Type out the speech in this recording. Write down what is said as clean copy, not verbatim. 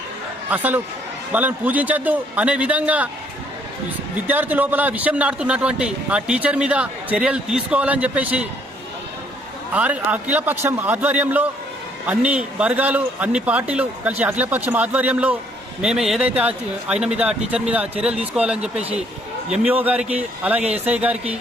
అసలు వాళ్ళని పూజించద్దు అనే విధంగా విద్యార్థి లోపల విషయం నాటుతున్నటువంటి ఆ టీచర్ మీద చర్యలు తీసుకోవాలని చెప్పేసి అఖిలపక్షం ఆధ్వర్యంలో అన్ని వర్గాలు, అన్ని పార్టీలు కలిసి అఖిలపక్షం ఆధ్వర్యంలో మేమే ఏదైతే ఆయన మీద, టీచర్ మీద చర్యలు తీసుకోవాలని చెప్పేసి ఎంఈఓ గారికి అలాగే ఎస్ఐ గారికి.